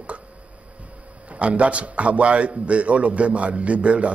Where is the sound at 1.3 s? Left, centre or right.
Right.